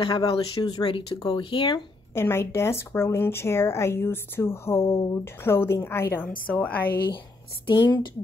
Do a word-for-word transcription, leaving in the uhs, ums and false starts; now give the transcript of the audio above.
I have all the shoes ready to go here. In my desk rolling chair, I use to hold clothing items. So I steamed